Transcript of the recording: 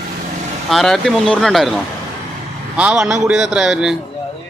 6300-നുണ്ടായിരുന്നോ? ആ വണ്ണം കൂടിയത് എത്രയാണ് വരുന്നത്?